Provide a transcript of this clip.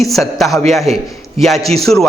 सत्ता हवी आहे. याची सुरुवात.